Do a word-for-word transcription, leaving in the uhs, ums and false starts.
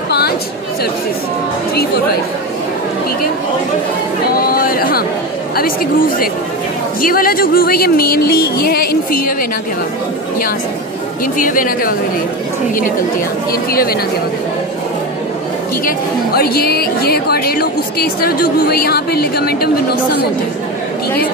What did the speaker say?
पांच surfaces, three four five, ठीक है। और हाँ, अब इसके ग्रूव्स देखो। ये वाला जो ग्रूव है ये मेनली ये है inferior vena cava, यहाँ से ये inferior vena cava के लिए ये निकलती है, ये inferior vena cava, ठीक है। और ये ये है क्वाड्रेट लोब, उसके इस तरफ जो ग्रूव है यहाँ पे लिगामेंटम वेनोसम होता है, ठीक है।